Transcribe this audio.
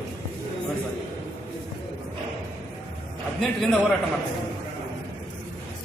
ನೋಡಿ ಸರ್, 18ರಿಂದ ಹೋರಾಟ ಮಾಡ್ತಾ ಇದ್ದೀನಿ.